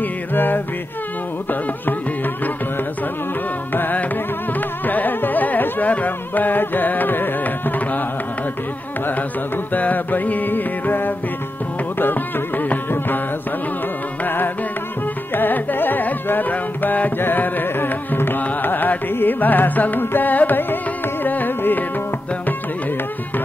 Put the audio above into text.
Ravi నూతం Shri Prasanna వెంకటేశ్వరం భజరే వాటి వసంత భైరవి నూతం శ్రీ ప్రసన్న వెంకటేశ్వరం భజరే వాటి వసంత భైరవి నూతం శ్రీ.